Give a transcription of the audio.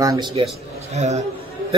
Nangis, guys. Saya.